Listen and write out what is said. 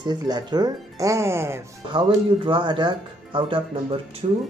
This is letter F. How will you draw a duck out of number 2?